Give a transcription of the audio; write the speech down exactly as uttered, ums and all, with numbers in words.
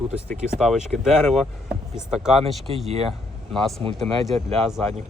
Тут ось такі вставочки дерева, підстаканечки є. У нас мультимедіа для задніх.